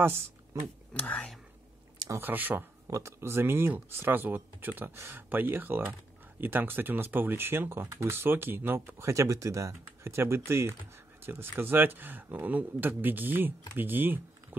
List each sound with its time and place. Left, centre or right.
0.0 s speech: right
0.9 s speech: centre
2.2 s speech: right
2.9 s speech: right